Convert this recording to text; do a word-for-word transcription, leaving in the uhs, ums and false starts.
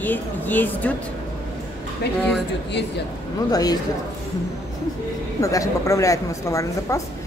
Ездят. Опять ездят, ездят. Ну да, ездят. Наташа поправляет мой словарный запас.